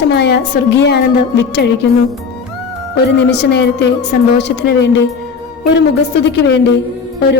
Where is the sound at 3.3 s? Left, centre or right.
Left.